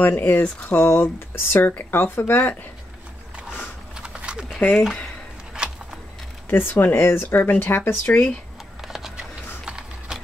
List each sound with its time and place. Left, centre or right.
0.0 s speech: left
0.7 s speech: left
3.9 s a sound: centre
4.6 s speech: left
5.5 s a sound: centre
6.5 s speech: left
7.2 s speech: left
8.0 s speech: left
8.8 s a sound: centre
9.7 s typing: centre